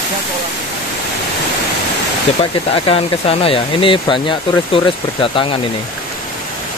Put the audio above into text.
Coba kita akan ke sana ya. Ini banyak turis-turis berdatangan ini.